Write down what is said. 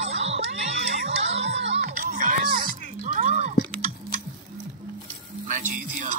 Guys, मैं जीत या।